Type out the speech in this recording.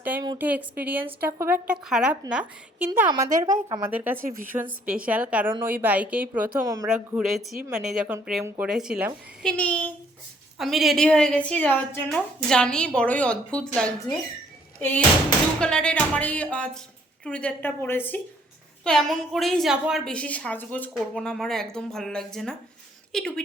Time উঠে এক্সপিরিয়েন্সটা খুব একটা খারাপ না, কিন্তু আমাদের বাইক আমাদের কাছে ভীষণ স্পেশাল, কারণ ওই বাইকেই প্রথম আমরা ঘুরেছি, মানে যখন প্রেম করেছিলাম। তিনি আমি রেডি হয়ে গেছি যাওয়ার জন্য। জানি বড়ই অদ্ভুত লাগছে, এই ব্লু কালারের আমার এই চুড়িদারটা পরেছি, তো এমন করেই যাবো, আর বেশি সাজগোজ করবো না, আমার একদম ভালো লাগছে না। এই টুপি।